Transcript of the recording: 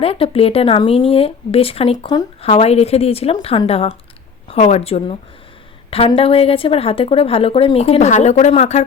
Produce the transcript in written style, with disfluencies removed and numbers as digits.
একটা প্লেটে নামিয়ে নিয়ে বেশ খানিকক্ষণ হাওয়ায় রেখে দিয়েছিলাম ঠান্ডা হওয়ার জন্য। ঠান্ডা হয়ে গেছে, এবার হাতে করে ভালো করে মেখে, ভালো করে মাখার।